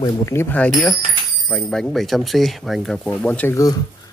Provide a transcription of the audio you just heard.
11 líp 2 đĩa, vành bánh 700C, vành cả của Bontrager.